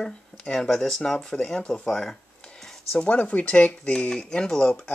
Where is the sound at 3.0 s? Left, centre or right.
Left.